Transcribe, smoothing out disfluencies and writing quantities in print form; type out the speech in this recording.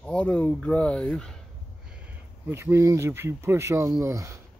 Auto drive, which means if you push on the